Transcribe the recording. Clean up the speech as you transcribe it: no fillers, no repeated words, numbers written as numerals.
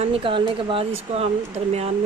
निकालने के बाद इसको हम दरमियान में।